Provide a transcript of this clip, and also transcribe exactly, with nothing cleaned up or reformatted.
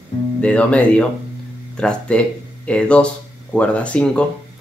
Dedo medio, traste dos, cuerda cinco.